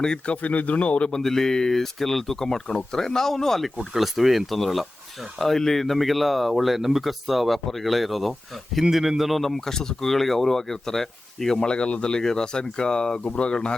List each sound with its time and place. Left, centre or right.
0.0 s speech: centre
0.4 s speech: left
1.1 s speech: centre